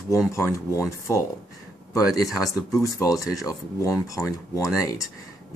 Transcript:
1.14, but it has the boost voltage of 1.18.